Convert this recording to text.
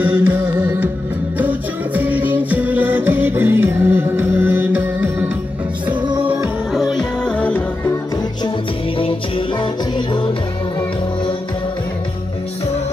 ན། བུ་ཆུང་ཚེ་རིང་ཁྱོད་ལ་སྐྱིད་པོ་ཡོད་ན། སོ་ཡ་ལ། བུ་ཆུང་ཚེ་རིང་ཁྱོད་ལ་སྐྱིད་པོ་ན།